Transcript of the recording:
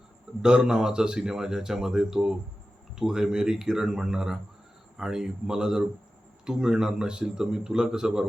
डर नावाचा सिनेमा, ज्याच्यामध्ये तो "तू है मेरी किरण" म्हणणारा आणि मला जर तू मिळणार नसशील तर मी तुला कसं बरोबर.